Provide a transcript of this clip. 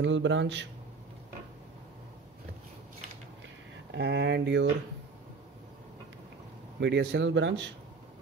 Branch and your mediastinal branch.